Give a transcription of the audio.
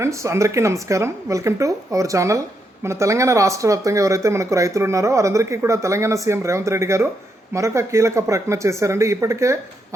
Friends, అందరికీ నమస్కారం. Welcome to our channel. మన తెలంగాణ రాష్ట్ర వ్యాప్తంగా ఎవరైతే మనకు రైతులు ఉన్నారో వారందరికీ కూడా తెలంగాణ సీఎం రేవంత్ రెడ్డి గారు మరొక కీలక ప్రకటన చేశారండి. ఇప్పటికే